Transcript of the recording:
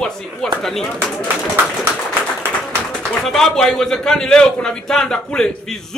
Huwa sitanii, kwa sababu haiwezekani leo kuna vitanda kule vizuri.